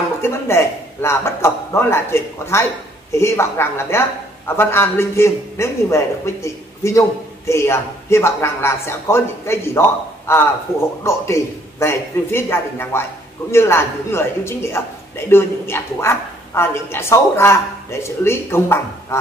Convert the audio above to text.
Một cái vấn đề là bất cập đó là chuyện của Thái, thì hy vọng rằng là bé Vân An Linh Thiêng nếu như về được với chị Phi Nhung thì hy vọng rằng là sẽ có những cái gì đó phù hộ độ trì về phía gia đình nhà ngoại, cũng như là những người yêu chính nghĩa để đưa những kẻ thủ ác, những kẻ xấu ra để xử lý công bằng.